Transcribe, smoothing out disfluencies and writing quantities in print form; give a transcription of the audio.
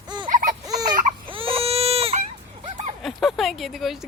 Kedi koştu.